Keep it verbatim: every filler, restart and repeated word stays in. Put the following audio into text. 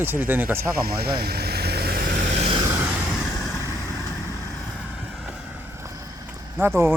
처리되니까 차가 많이 다니네. 나도.